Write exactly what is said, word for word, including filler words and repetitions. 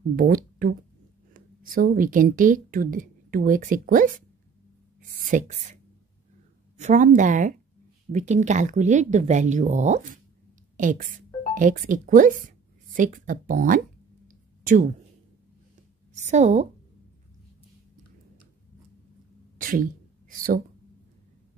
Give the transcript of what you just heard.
both two. So we can take two, two x equals six. From there, we can calculate the value of x. X equals six upon two. So three. So